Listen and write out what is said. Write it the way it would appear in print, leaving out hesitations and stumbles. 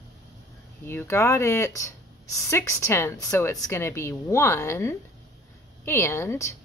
You got it. 6 tenths, so it's going to be 1 and